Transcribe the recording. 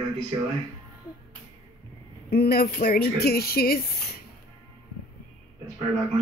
Like UCLA? No flirty two shoes. Best part about going